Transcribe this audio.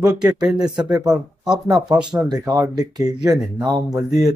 Book के पहले सफ़े पर अपना पर्सनल रिकॉर्ड लिखे, यानी नाम, वल्दियत।